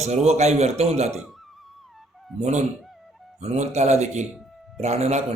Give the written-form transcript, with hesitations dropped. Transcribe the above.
सर्व काही व्यर्थ होऊन जाते. म्हणून हनुमंताला देखील प्राणनाथ.